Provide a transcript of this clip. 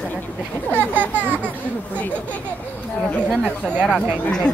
Ja siis õnneks oli ära käinud.